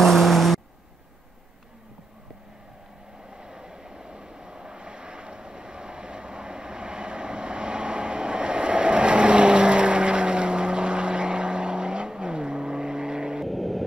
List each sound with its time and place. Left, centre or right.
0.0 s vehicle: centre
3.3 s vehicle: right
13.5 s vehicle: centre